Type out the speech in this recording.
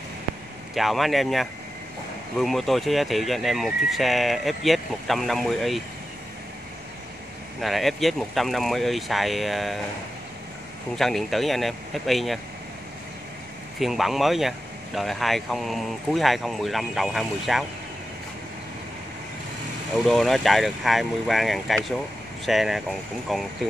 Chào mấy anh em nha. Vương Mô Tô sẽ giới thiệu cho anh em một chiếc xe FZ 150i. Này là FZ 150i xài phun xăng điện tử nha anh em, FI nha. Phiên bản mới nha, đời 20 cuối 2015 đầu 2016. Ô nó chạy được 23.000 cây số. Xe này cũng còn tương.